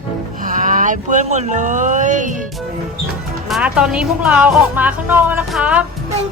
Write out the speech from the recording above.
หายเปื้อนหมดเลย มาตอนนี้พวกเราออกมาข้างนอกแล้วนะครับ